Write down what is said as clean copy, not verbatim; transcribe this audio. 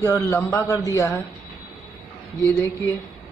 और लंबा कर दिया है, ये देखिए।